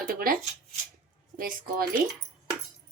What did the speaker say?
కూడా వేసుకోవాలి.